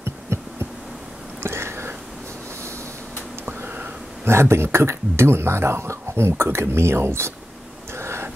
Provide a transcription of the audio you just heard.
I've been doing a lot of home cooking meals.